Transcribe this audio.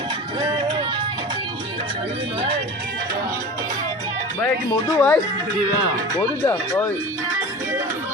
ভাই, কি মধু ভাই? মধুটা ওই।